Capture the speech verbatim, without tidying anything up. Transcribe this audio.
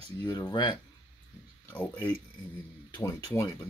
It's the year of the rat. oh eight in twenty twenty, but.